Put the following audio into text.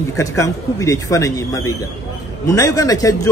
Kati kankukubira ekifaananyi emabega. Munnayuganda kyajja.